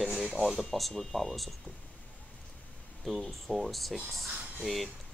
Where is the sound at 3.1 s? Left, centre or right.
Centre.